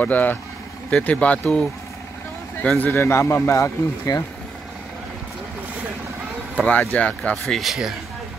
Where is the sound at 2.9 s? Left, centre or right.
Left.